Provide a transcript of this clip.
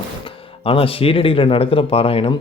ஆனால் ஷீரடியில் நடக்கிற பாராயணம்.